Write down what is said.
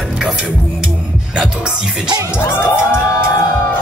Ka fè boum boum. Na Toxi fè chinoise.